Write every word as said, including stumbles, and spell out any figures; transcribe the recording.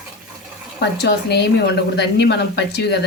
పచ్చి వాసన ఏమీ ఉండకూడదు, అన్నీ మనం పచ్చివి కదా.